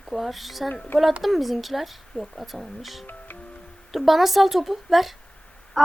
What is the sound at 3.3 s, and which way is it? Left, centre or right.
Music, left.